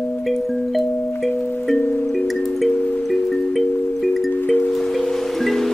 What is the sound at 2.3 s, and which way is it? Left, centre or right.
Music, centre.